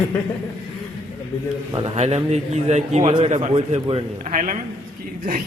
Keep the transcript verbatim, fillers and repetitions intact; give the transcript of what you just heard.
মানে হাইলাম দিয়ে কি যায় কি বেরোয়, এটা বই থেকে পড়ে নিও। হাইলামে কি যায়।